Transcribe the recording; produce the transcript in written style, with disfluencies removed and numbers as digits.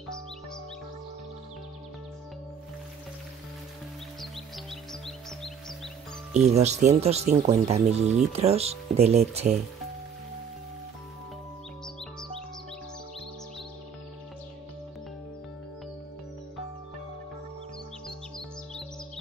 Y 250 mililitros de leche.